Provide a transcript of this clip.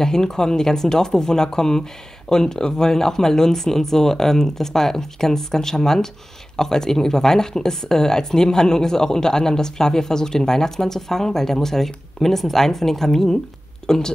Hinkommen, die ganzen Dorfbewohner kommen und wollen auch mal lunzen und so. Das war irgendwie ganz, ganz charmant, auch weil es eben über Weihnachten ist. Als Nebenhandlung ist auch unter anderem, dass Flavia versucht, den Weihnachtsmann zu fangen, weil der muss ja durch mindestens einen von den Kaminen. Und